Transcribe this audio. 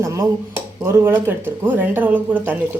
நம்ம ஒரு உலக்கு எடுத்துருக்கோம், 2.5 உலக்கு கூட தண்ணி ஊற்ற.